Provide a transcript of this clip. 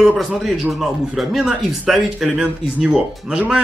Чтобы просмотреть журнал буфера обмена и вставить элемент из него. Нажимаем.